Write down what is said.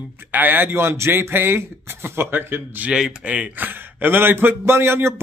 I add you on JPay. Fucking JPay. And then I put money on your